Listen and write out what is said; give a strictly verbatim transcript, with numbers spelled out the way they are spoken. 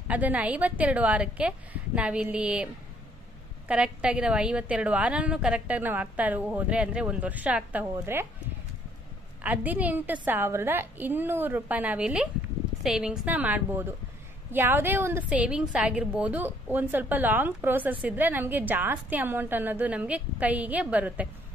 ಅದನ್ನು ಐವತ್ತೆರಡು ವಾರಕ್ಕೆ ನಾವಿಲ್ಲಿ ಕರೆಕ್ಟಾಗಿ ನಾವು ಐವತ್ತೆರಡು ವಾರನೂ ಕರೆಕ್ಟಾಗಿ ನಾವು ಹಾಕ್ತಾ ಹೋದರೆ, ಅಂದರೆ ಒಂದು ವರ್ಷ ಆಗ್ತಾ ಹೋದರೆ ಹದಿನೆಂಟು ಸಾವಿರದ ಇನ್ನೂರು ರೂಪಾಯಿ ನಾವಿಲ್ಲಿ ಸೇವಿಂಗ್ಸ್ನ ಮಾಡ್ಬೋದು. ಯಾವುದೇ ಒಂದು ಸೇವಿಂಗ್ಸ್ ಆಗಿರ್ಬೋದು, ಒಂದು ಸ್ವಲ್ಪ ಲಾಂಗ್ ಪ್ರೋಸೆಸ್ ಇದ್ದರೆ ನಮಗೆ ಜಾಸ್ತಿ ಅಮೌಂಟ್ ಅನ್ನೋದು ನಮಗೆ ಕೈಗೆ ಬರುತ್ತೆ.